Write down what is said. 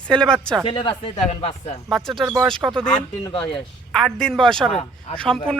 ছেলে বাচ্চা? ছেলে বাচ্চা, দেখেন বাচ্চা। বাচ্চাটার বয়স কতদিন? 8 দিন বয়স। 8 দিন বয়স হবে। হ্যাঁ, 8 দিন। সম্পূর্ণ।